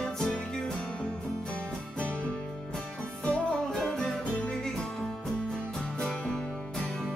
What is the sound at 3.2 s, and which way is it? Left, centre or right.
Music, centre.